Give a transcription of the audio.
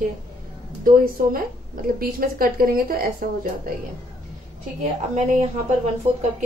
दो हिस्सों में, मतलब बीच में से कट करेंगे तो ऐसा हो जाता है ये, ठीक है। अब मैंने यहाँ पर 1/4 कप की।